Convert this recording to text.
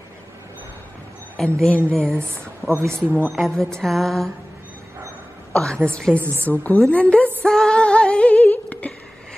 And then there's obviously more Avatar. Oh, this place is so cool. And then this side.